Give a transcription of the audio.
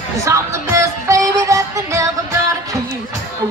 'Cause I'm the best baby that they never gotta keep.